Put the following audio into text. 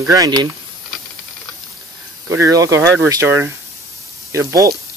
Grinding. Go to your local hardware store, get a bolt.